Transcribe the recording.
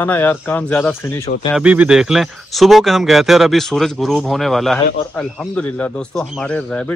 ना यार काम ज़्यादा फिनिश होते हैं। अभी भी देख लें, सुबह के हम गए थे और अभी सूरज गुरूब होने वाला है। और अल्हम्दुलिल्लाह दोस्तों हमारे रैबिट।